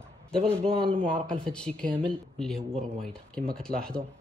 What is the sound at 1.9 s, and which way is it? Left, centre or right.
Speech, right.